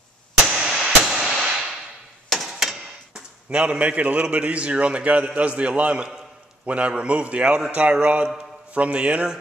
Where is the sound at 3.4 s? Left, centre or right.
Right.